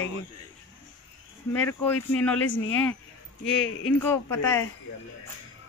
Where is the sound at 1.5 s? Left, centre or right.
Centre.